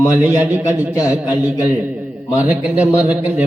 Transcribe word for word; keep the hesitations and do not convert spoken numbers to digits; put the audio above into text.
മലയാളി കളിച്ച കളികൾ മറക്കല്ലേ, മറക്കല്ലേ.